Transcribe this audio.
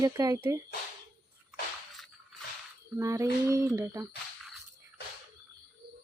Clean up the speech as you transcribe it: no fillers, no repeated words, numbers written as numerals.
ഇതൊക്കെ ആയിട്ട് നിറയെ ഉണ്ട് കേട്ടോ.